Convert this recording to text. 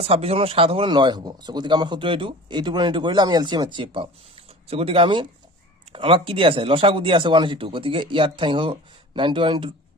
26 হ'ব, 7 হ'ব, 9 হ'ব। চ' গতিকে আমাৰ সূত্ৰ এইটো, এইটোৰ পৰা এইটো কৰিলে আমি LCM HCF পাওঁ। চ' গতিকে আমাক কি দিয়া আছে? লসাগু দিয়া আছে 182। গতিকে ইয়াত থাকিব 91 ইণ্টু।